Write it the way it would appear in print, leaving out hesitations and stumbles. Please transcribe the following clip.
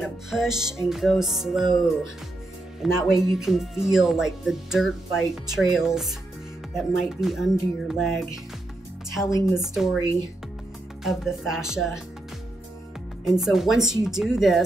Push and go slow. And that way you can feel like the dirt bike trails that might be under your leg, telling the story of the fascia. And so once you do this,